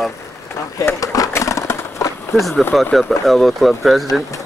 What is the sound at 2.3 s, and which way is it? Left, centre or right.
Speech, centre.